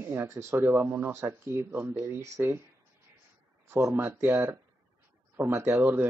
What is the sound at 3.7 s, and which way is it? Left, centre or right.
Speech, right.